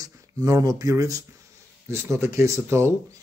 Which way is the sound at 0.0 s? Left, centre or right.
Right.